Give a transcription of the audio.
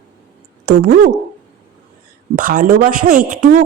তবু ভালোবাসা একটুও।